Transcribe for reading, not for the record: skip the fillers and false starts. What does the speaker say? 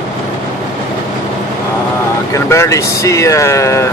I can barely see.